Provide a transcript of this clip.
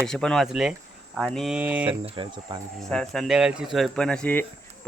पैसे पण वाचले आणि संध्याकाळचं पाणी. संध्याकाळची सोय पण अशी.